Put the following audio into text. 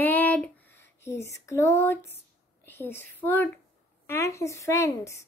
Bed, his clothes, his food and his friends.